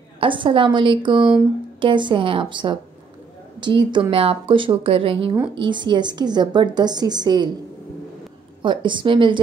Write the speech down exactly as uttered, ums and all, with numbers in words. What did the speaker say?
अस्सलाम वालेकुम, कैसे हैं आप सब? जी तो मैं आपको शो कर रही हूँ ई सी एस की ज़बरदस्त सी सेल और इसमें मिल।